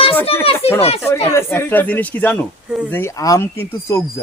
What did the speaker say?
শোনো, একটা জিনিস কি জানো, যে এই আম কিন্তু চোখ যায়।